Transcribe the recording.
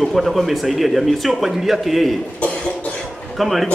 Kwa atakuwa amesaidia jamii, sio kwa ajili yake yeye kama alivyo.